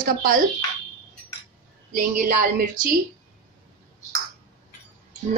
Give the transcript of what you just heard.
का पल्प लेंगे, लाल मिर्ची।